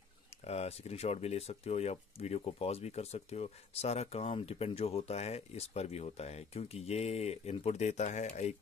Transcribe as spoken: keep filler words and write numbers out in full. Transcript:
Screenshot भी ले सकते हो या वीडियो को पॉज भी कर सकते हो। सारा काम डिपेंड जो होता है इस पर भी होता है, क्योंकि ये इनपुट देता है एक।